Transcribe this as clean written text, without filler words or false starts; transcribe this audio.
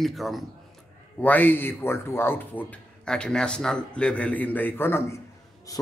Income, Y is equal to output at national level in the economy.